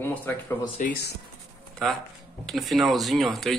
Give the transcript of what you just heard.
Vou mostrar aqui pra vocês, tá? Aqui no finalzinho, ó, tô